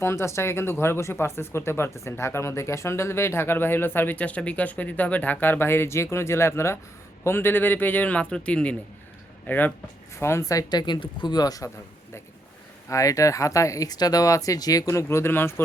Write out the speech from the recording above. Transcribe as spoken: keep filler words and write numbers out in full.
পঞ্চাশ টাকা কিন্তু ঘরে বসে পারচেস করতে পারতেছেন। ঢাকার মধ্যে cash on delivery, ঢাকার বাইরে হলে সার্ভিস চার্জটা বিকাশ করে দিতে হবে। ঢাকার বাইরে যে কোনো জেলায় আপনারা হোম ডেলিভারি পেয়ে যাবেন মাত্র তিন দিনে। এটার ফ্রন্ট সাইডটা কিন্তু খুবই অসাধারণ দেখেন। আর এটার হাতা এক্সট্রা দেওয়া আছে, যে কোনো গ্রোথের মানুষ।